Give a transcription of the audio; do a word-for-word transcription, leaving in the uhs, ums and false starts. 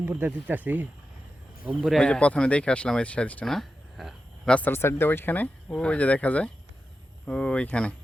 অম্বুরদা দিতেছি অম্বুরে। ওই যে প্রথমে দেখে আসলাম ওই সাইজটা না? হ্যাঁ। রাস্তার সাইড দিয়ে ওইখানে ওই যে দেখা যায় ওইখানে।